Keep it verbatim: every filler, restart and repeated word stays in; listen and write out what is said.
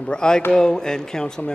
Igo and Councilmember.